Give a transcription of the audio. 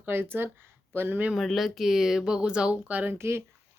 सकाळी चल, पण मी म्हटलं की बघू जाऊ, कारण की.